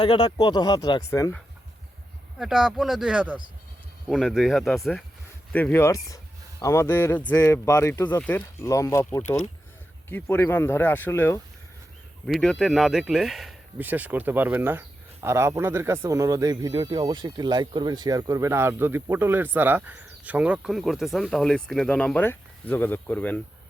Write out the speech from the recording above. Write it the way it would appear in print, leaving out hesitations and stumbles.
জায়গাটা কত হাত রাখছেন? এটা 1.75 হাত আছে। 1.75 হাত আছে। তে ভিউয়ার্স, আমাদের যে বাড়িটো জাতের লম্বা পটল কি পরিমাণ ধরে আসলেও ভিডিওতে না দেখলে বিশ্বাস করতে পারবেন না। আর আপনাদের কাছে অনুরোধ, এই ভিডিওটি অবশ্যই একটি লাইক করবেন, শেয়ার করবেন। আর যদি পটলের চারা সংরক্ষণ করতে চান তাহলে স্ক্রিনে দেওয়া নাম্বারে যোগাযোগ করবেন।